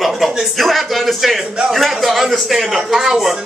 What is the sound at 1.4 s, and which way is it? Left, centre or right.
Speech, right.